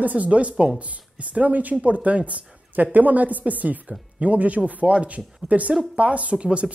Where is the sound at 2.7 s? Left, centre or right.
Right.